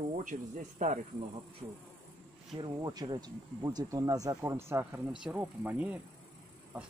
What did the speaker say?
Очередь, здесь старых много пчел. В первую очередь будет у нас закорм сахарным сиропом, они.